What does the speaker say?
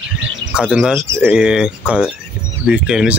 Kadınlar, büyüklerimiz.